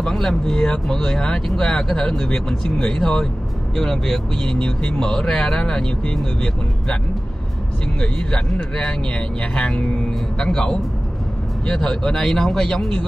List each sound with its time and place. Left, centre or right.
0.0 s speech: centre
8.0 s speech: centre